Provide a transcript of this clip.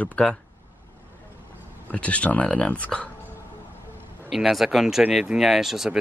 Szybka. Wyczyszczona elegancko. I na zakończenie dnia jeszcze sobie